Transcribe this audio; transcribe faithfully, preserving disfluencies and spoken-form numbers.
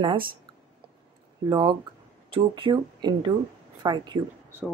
As log two cube into five cube. So